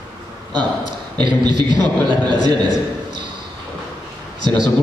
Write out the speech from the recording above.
Ejemplifiquemos con las relaciones. Se nos ocurre.